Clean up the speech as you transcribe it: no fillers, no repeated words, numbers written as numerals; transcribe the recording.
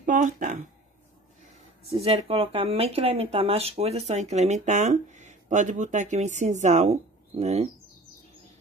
Importar. Se quiser colocar, incrementar mais coisas, só incrementar. Pode botar aqui um cinzal, né?